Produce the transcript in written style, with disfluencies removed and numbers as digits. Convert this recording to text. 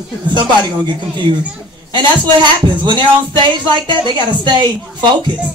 Somebody gonna get confused. And that's what happens. When they're on stage like that, they gotta stay focused.